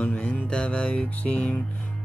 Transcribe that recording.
On mentävä yksin.